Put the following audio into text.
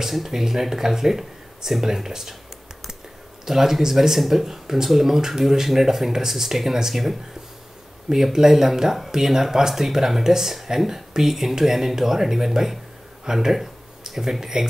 We will need to calculate simple interest. The logic is very simple. Principal amount, duration, rate of interest is taken as given. We apply lambda, P and R, pass three parameters, and P into N into R divide by 100. If it